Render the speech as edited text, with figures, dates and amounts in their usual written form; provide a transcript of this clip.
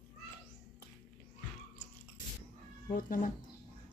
Hurot naman.